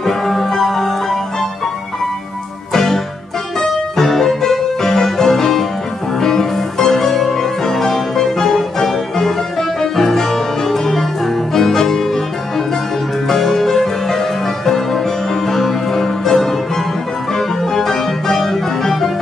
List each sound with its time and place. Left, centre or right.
0.0 s music: centre
2.7 s music: centre
17.3 s keyboard: centre